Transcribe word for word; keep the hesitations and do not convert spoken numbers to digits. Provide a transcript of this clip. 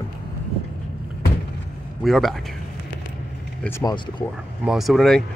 We are back. It's Monster Core. Monster with an A.